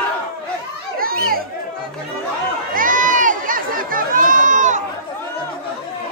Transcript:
¡Ey! ¡Ya se acabó!